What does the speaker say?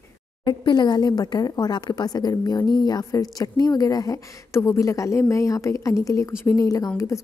Bread पे लगा लें बटर, और आपके पास अगर मेयोनी या फिर चटनी वगैरह है तो वो भी लगा लें। मैं यहाँ पे अनी के लिए कुछ भी नहीं लगाऊंगी, बस।